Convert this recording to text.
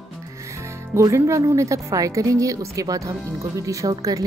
Golden brown होने तक fry करेंगे। उसके बाद हम इनको भी डिश आउट कर लेंगे।